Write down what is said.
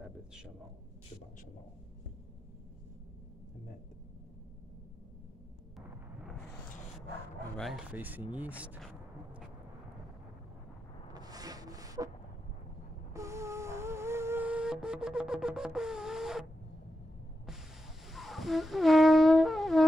Sabbath Shalom. Shabbat Shalom. Emet. All right, facing east.